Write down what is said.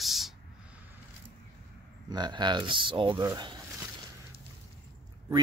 And that has all the